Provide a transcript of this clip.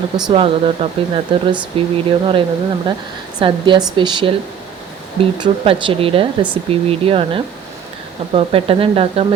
എല്ലാവർക്കും സ്വാഗതം കേട്ടോ. അപ്പോൾ ഇന്നത്തെ റെസിപ്പി വീഡിയോ എന്ന് പറയുന്നത് നമ്മുടെ സദ്യ സ്പെഷ്യൽ ബീട്രൂട്ട് പച്ചടിയുടെ റെസിപ്പി വീഡിയോ ആണ്. അപ്പോൾ പെട്ടെന്ന് ഉണ്ടാക്കാൻ